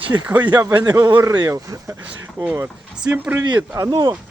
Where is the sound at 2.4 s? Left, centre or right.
Right.